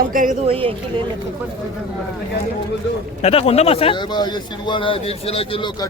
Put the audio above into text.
दादा, कोणता मासा आहे? हे सिल्वर आहे, 150ला किलो.